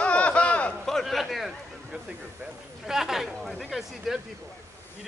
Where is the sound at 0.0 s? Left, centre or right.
Centre.